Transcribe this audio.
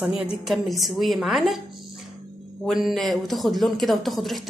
الصينية دي تكمل سويه معانا وتاخد لون كده وتاخد ريحه.